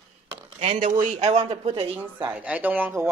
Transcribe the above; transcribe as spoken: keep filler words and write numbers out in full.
And we, I want to put it inside. I don't want to.